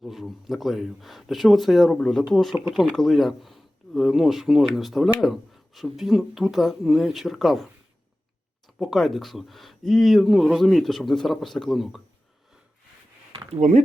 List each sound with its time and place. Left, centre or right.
0.0 s speech: centre